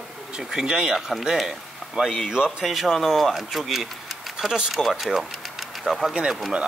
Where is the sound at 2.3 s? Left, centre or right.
Centre.